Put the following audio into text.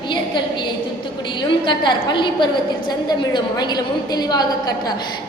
உயர்கல்வியை தூத்துக்குடியிலும் கற்றார். பள்ளி பருவத்தில் செந்தமிழும் ஆங்கிலமும் தெளிவாக கற்றார்.